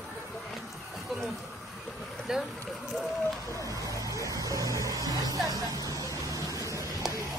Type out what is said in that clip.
Кому? Да?